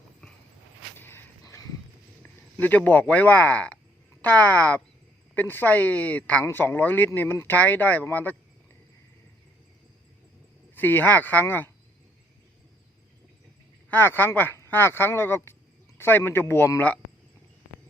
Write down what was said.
เดี๋ยวจะบอกไว้ว่าถ้าเป็นไส้ถัง200 ลิตรนี่มันใช้ได้ประมาณสัก 4-5 ครั้งอะ5 ครั้งปะ5 ครั้งแล้วก็ ไส้มันจะบวมละ